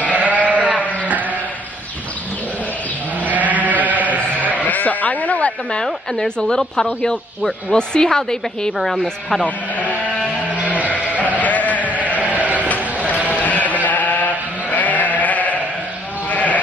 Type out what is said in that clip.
So I'm gonna let them out, and there's a little puddle here. We'll see how they behave around this puddle.